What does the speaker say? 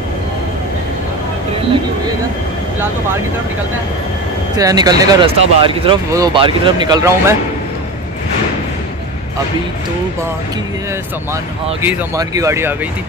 Train लगी हुई है इधर, फिलहाल तो बाहर की तरफ निकलते हैं। से निकलने का रास्ता बाहर की तरफ, वो बाहर की तरफ निकल रहा हूँ मैं। अभी तो बाकी है सामान, आ गई सामान की गाड़ी आ गई थी।